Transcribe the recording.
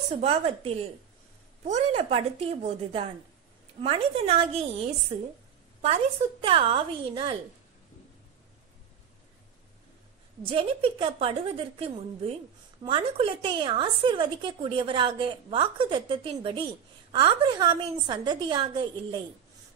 சுபாவத்தில் பூரணப்படுத்திய போதுதான். மனிதனாகிய இயேசு பரிசுத்த ஆவியினால் ஜெனிப்பிக்கப்படுவதற்கு முன்பு மனுக்குலத்தை ஆசீர்வதிக்க கூடியவராக வாக்குத்தத்தத்தின்படி ஆபிரகாமின் சந்ததியாக இல்லை.